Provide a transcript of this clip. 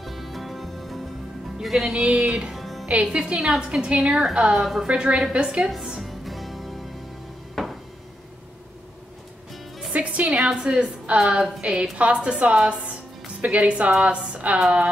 You're gonna need a 15-ounce container of refrigerated biscuits, 16 ounces of a pasta sauce, spaghetti sauce,